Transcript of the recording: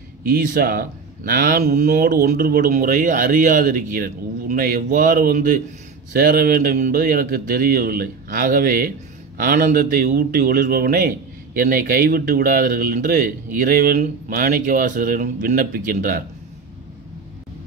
ஈசா, நான் உன்னோடு ஒன்றுபடும் முறையை அறியாதிருக்கிறேன். உன்னை எவ்வாறு வந்து சேர வேண்டும் என்பது எனக்கு தெரியவில்லை. ஆகவே ஆனந்தத்தை ஊட்டி ஒளிர்பவனே, என்னை கைவிட்டு விடாதீர்கள் என்று இறைவன் மாணிக்கவாசகரிடம் விண்ணப்பிக்கின்றார்.